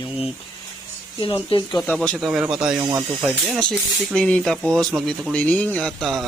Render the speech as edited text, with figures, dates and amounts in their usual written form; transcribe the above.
Yung kinontent ko. Tapos ito meron pa tayong 125 din na CVT cleaning, tapos magneto cleaning at